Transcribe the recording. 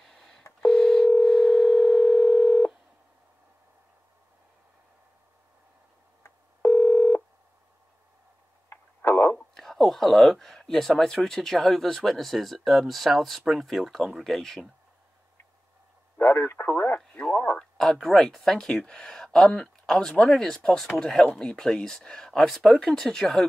Hello? Oh, hello. Yes, am I through to Jehovah's Witnesses, South Springfield congregation? That is correct. You are. Great, thank you. I was wondering if it's possible to help me, please. I've spoken to Jehovah's